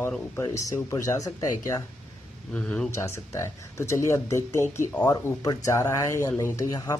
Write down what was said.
और ऊपर, इससे ऊपर जा सकता है क्या? जा सकता है। तो चलिए अब देखते हैं कि और ऊपर जा रहा है या नहीं। तो यहाँ।